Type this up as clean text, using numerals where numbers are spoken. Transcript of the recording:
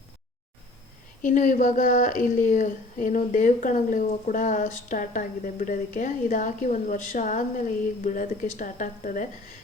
ಇನ್ನು ಇವಾಗ ಇಲ್ಲಿ ಏನು ದೇವ್ಕಣಗ್ಲೆ ಹೂವು ಕೂಡ ಸ್ಟಾರ್ಟ್ ಆಗಿದೆ ಬಿಡೋದಕ್ಕೆ. ಇದು ಹಾಕಿ ಒಂದು ವರ್ಷ ಆದಮೇಲೆ ಈಗ ಬಿಡೋದಕ್ಕೆ ಸ್ಟಾರ್ಟ್ ಆಗ್ತದೆ.